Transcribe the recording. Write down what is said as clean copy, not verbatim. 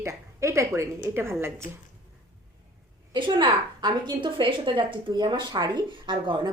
এইটাই পরে নি, এটা ভালো লাগছে। এসো না, আমি কিন্তু ফ্রেশ হতে যাচ্ছি, তুই আমার শাড়ি আর গয়না।